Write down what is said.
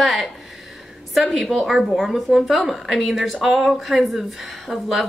But some people are born with lymphoma. I mean, there's all kinds of levels.